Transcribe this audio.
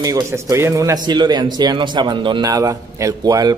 Amigos, estoy en un asilo de ancianos abandonada, el cual